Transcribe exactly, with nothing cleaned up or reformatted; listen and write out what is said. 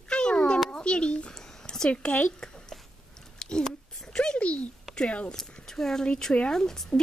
I am the most beauty. Sir Cake. Trilly Trills. Twirly Twirls.